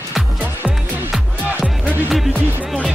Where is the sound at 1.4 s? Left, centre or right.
Centre.